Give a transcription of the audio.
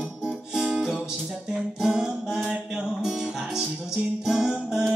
또 시작된 단발병, 다시 도진 단발.